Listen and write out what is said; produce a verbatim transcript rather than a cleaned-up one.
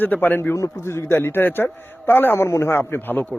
যেতে পারেন বিভিন্ন প্রতিযোগিতায় লিটারেচার, তাহলে আমার মনে হয় আপনি ভালো করবেন।